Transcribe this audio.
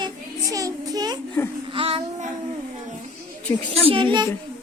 Çünkü ağlamıyor. Çünkü sen Şöyle büyüdün.